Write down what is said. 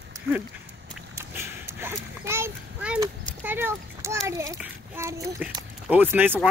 I'm puddle water, Daddy. Oh, it's nice and warm.